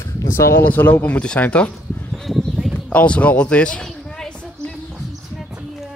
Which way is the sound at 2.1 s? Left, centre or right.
Centre.